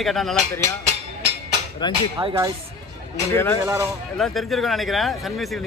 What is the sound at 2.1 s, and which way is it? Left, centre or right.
Speech, centre.